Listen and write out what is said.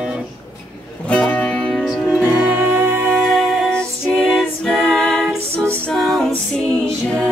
Nestes versos tão singelos.